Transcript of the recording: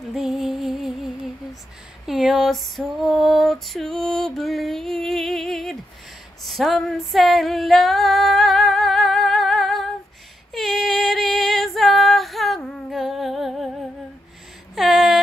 Leaves your soul to bleed. Some say love, it is a hunger.